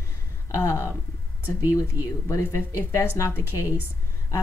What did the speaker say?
to be with you. But if that's not the case, I